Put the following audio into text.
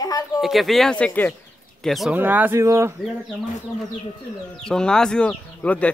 Es que fíjense que son ácidos. Son ácidos los de.